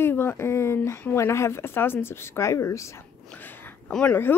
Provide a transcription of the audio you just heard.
Button when I have 1,000 subscribers. I wonder who.